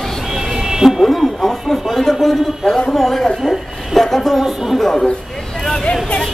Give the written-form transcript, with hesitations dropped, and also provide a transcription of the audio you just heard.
বলুন, আমার সঙ্গে সহযোগিতা করলে কিন্তু খেলাধুলো অনেক আছে, দেখাতেও আমার সুবিধা হবে।